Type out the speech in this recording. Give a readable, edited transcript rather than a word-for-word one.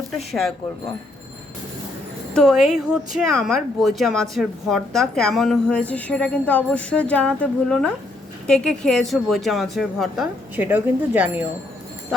Share করব। তো এই হচ্ছে আমার বইচা মাছের ভর্তা, কেমন হয়েছে সেটা কিন্তু অবশ্যই জানাতে ভুলো না। কে কে খেয়েছো বইচা মাছের ভর্তা সেটাও কিন্তু জানিও। তো।